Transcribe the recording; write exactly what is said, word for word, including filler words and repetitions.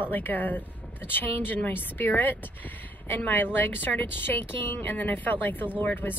Like a, a change in my spirit, and my legs started shaking, and then I felt like the Lord was